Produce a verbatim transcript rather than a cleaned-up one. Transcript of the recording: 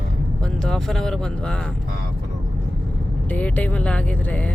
ಒಂದು half an hour ಬಂದ್ವಾ? ಹಾಂ, half an hour. Day ಟೈಮಲ್ಲಿ ಆಗಿದ್ರೆ.